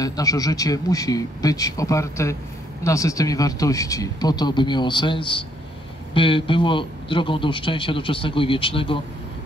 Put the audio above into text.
Nasze życie musi być oparte na systemie wartości, po to, by miało sens, by było drogą do szczęścia doczesnego i wiecznego.